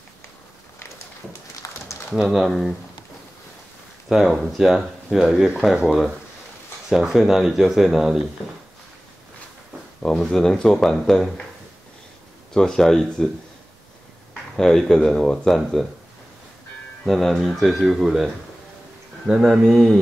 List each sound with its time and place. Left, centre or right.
1.6 s a sound: left
2.1 s speech: centre
4.1 s speech: centre
10.0 s speech: centre
12.5 s speech: centre
14.6 s speech: centre
17.0 s speech: centre
19.4 s speech: centre